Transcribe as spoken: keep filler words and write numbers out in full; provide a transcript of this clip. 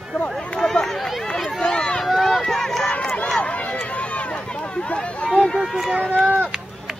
Come on, step up. Come on, Savannah.